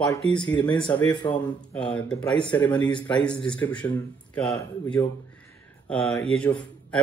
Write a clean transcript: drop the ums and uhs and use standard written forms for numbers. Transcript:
Parties, he remains away from the prize ceremonies, prize distribution का जो ये जो।